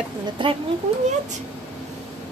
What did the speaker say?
Mana try mong kunyit.